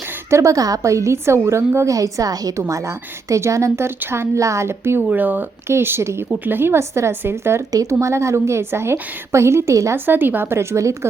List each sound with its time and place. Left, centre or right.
0.3 s a woman's voice: right
2.0 s a woman's voice: right
2.6 s a woman's voice: right
4.4 s a woman's voice: right
4.9 s speech: right
5.6 s a woman's voice: right
7.7 s a woman's voice: right
7.9 s a woman's voice: right
10.1 s a woman's voice: right